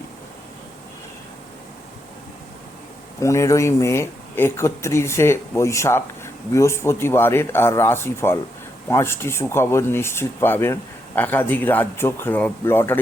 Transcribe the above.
15ই মে 31শে বৈশাখ বৃহস্পতিবারের আর রাশিফল। 5টি সুখবর নিশ্চিত পাবেন। একাধিক রাজ্য লটারি।